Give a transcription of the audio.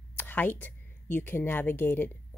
height, you can navigate it.